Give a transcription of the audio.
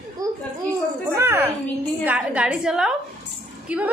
গাড়ি চালাও কিভাবে?